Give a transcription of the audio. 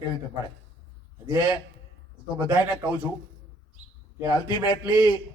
કેવી રીતે પડે. આજે હું તો બધાને કહું છું કે અલ્ટિમેટલી.